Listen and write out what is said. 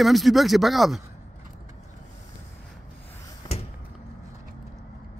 Même si tu bugs, c'est pas grave.